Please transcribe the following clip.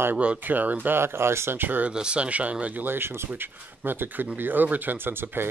I wrote Karen back. I sent her the sunshine regulations, which meant it couldn't be over 10 cents a page.